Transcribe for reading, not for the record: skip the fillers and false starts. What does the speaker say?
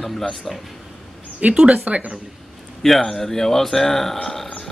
16 tahun. Itu udah striker, Bli? Ya, dari awal saya.